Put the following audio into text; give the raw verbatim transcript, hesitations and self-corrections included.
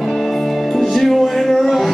'Cause you ain't right.